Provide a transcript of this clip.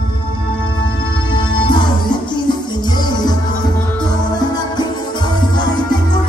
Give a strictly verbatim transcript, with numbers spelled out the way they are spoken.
Baila quinceañera como toda una princesa y te.